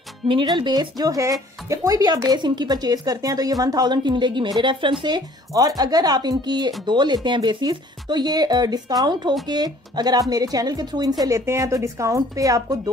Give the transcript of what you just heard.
Mineral base जो है या कोई भी आप बेस इनकी परचेज करते हैं तो ये 1000 की मिलेगी मेरे रेफरेंस से। और अगर आप इनकी दो लेते हैं बेसिस तो ये डिस्काउंट होके, अगर आप मेरे चैनल के थ्रू इनसे लेते हैं तो डिस्काउंट पे आपको